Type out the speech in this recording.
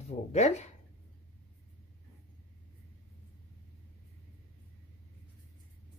В уголь.